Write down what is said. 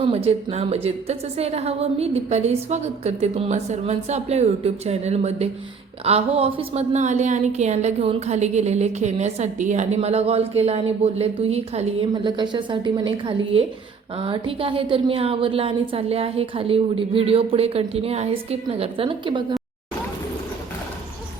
मजेत ना? मजेतच असायला हवं. मी दीपाली स्वागत करते तुम्हा सर्वांचं आपल्या यूट्यूब चॅनलमध्ये. आहो ऑफिसमधनं आले आणि कियानला घेऊन खाली गेलेले खेळण्यासाठी आणि मला कॉल केला आणि बोलले, तूही खाली ये. म्हटलं, कशासाठी? म्हणे, खाली ये. ठीक आहे, तर मी आवरला आणि चालले आहे खाली. व्हिडिओ पुढे कंटिन्यू आहे, स्किप न करता नक्की बघा.